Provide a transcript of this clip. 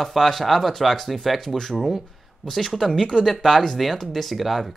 A faixa Avatrax do Infected Mushroom, você escuta micro detalhes dentro desse grave.